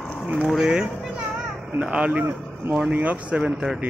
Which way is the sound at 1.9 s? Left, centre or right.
Centre.